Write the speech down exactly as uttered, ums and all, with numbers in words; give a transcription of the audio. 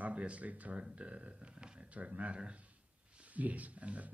Obviously toward uh, toward matter. Yes. And that.